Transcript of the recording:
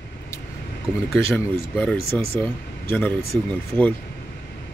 Communication with barrier sensor, general signal fault.